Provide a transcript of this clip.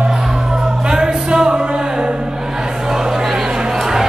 Very sorry.